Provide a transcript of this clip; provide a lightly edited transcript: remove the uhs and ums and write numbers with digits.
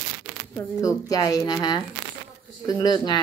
ถูกใจนะคะ เพิ่งเลิกงาน